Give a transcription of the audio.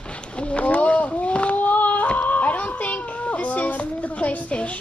Oh. I don't think this is the PlayStation.